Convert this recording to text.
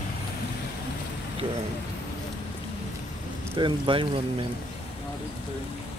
Ito environment.